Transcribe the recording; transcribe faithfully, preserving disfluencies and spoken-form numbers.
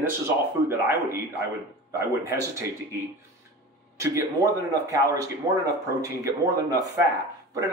This is all food that I would eat. I would, I wouldn't hesitate to eat to get more than enough calories, get more than enough protein, get more than enough fat, but it